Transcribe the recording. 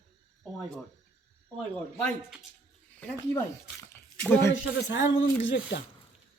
Oh my God, oh my God, ভাই এটা কি ভাই? দেওয়ালের সাথে ছায়ার মতন কিছু একটা।